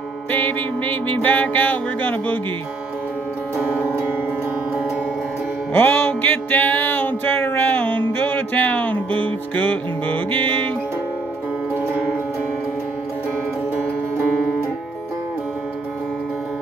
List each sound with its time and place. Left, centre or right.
0.3 s music: left
5.7 s music: left